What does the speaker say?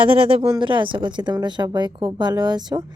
রাধে রাধে বন্ধুরা, আশা করছি তোমরা সবাই খুব ভালো আছো।